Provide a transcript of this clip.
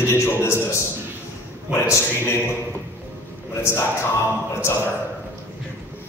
Digital business, when it's streaming, when it's .com, when it's other.